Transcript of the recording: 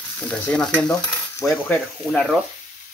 Mientras se siguen haciendo, voy a coger un arroz.